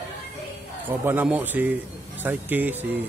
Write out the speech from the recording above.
Kauban namo si Saiki, si